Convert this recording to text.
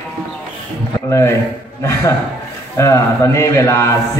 เลยนะ ตอนนี้เวลา